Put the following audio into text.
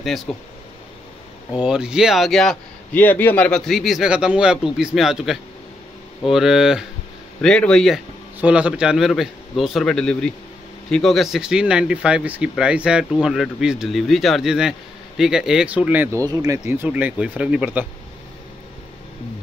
हैं इसको। और ये आ गया, ये अभी हमारे पास 3 पीस में ख़त्म हुआ है, अब 2 पीस में आ चुका है। और रेट वही है 1695 रुपये, 200 रुपये डिलीवरी, ठीक हो गया। 1695 इसकी प्राइस है, 200 rupees delivery charges हैं, ठीक है। एक सूट लें, दो सूट लें, तीन सूट लें, कोई फ़र्क नहीं पड़ता।